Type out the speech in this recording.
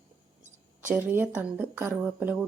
ചെറിയ തണ്ട് കറുവേപ്പില കൂടി.